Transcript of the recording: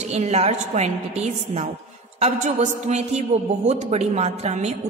In large quantities now. अब जो वस्तुएं थी वो बहुत बड़ी मात्रा में।